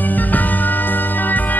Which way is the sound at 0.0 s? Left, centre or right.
Left.